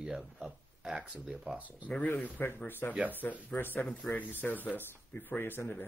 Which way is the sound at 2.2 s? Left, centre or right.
Left.